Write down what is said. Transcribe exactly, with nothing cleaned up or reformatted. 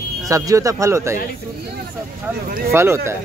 सब्जी होता है, फल होता है, ये फल होता है।